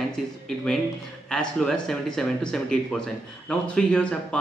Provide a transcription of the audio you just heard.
It went as low as 77 to 78%. Now 3 years have passed.